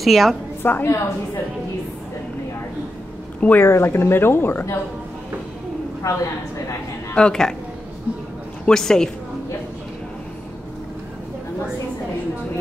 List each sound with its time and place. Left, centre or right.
0.0 s a woman's voice: centre
0.6 s a woman's voice: left
3.3 s speech: left
3.6 s speech: left
6.0 s a woman's voice: left
7.2 s speech: centre
8.6 s a woman's voice: centre